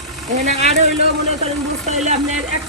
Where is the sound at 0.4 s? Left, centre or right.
Right.